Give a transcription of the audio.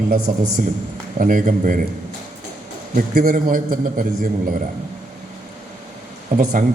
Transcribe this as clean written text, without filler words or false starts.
സദസ്സിലും അനേകം പേര് വ്യക്തിപരമായി തന്നെ പരിചയമുള്ളവരാണ്. അപ്പോൾ.